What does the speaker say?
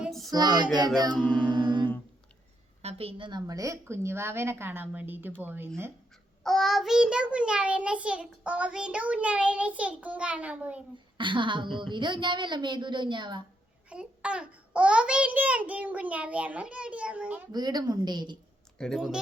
സ്വാഗതം. അപ്പൊ ഇന്ന് നമ്മള് കുഞ്ഞുവാവേനെ കാണാൻ വേണ്ടിട്ട് പോവേന്ന്. ഓവിന്റെ കുഞ്ഞാവേനെ ശരിക്കും കാണാൻ പോയിരുന്നു. ഓവിന്റെ കുഞ്ഞാവയല്ല, മേധൂരെ കുഞ്ഞാവ. ആ, ഓവിന്റെ എന്റെയും കുഞ്ഞാവയാണ്. എവിടെയാണ്? വീട് മുണ്ടേരി. എവിടെ?